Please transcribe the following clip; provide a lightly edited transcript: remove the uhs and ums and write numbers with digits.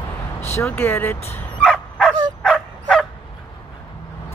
She'll get it.